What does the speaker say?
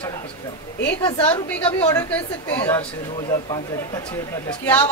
कर सकते हैं। 1000 रुपए का भी ऑर्डर कर सकते हैं। 1000 से 2000, 5000, जितना चाहिए उतना ले सकते हैं। क्या।